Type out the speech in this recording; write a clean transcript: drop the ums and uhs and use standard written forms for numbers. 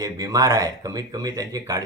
जे बिमार आहे, कमीत कमी त्यांची काळजी.